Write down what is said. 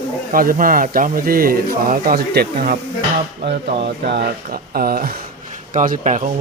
95จ้ำไปที่ขา 97 นะครับครับเราจะต่อจาก98 ของ